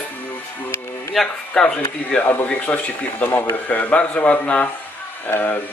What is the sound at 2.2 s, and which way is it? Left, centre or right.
Speech, left.